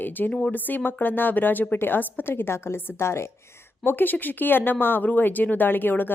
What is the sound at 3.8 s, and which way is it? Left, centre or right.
Speech, left.